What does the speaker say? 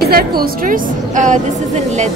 These are coasters. This is in leather.